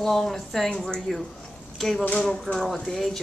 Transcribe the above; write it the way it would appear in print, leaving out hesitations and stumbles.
Along the thing where you gave a little girl at the age